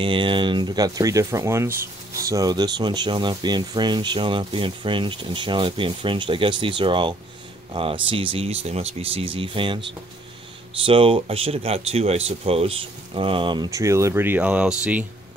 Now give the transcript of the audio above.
And we got three different ones. So this one shall not be infringed, shall not be infringed, and shall not be infringed. I guess these are all CZs. They must be CZ fans. So I should have got two, I suppose. Tree of Liberty LLC.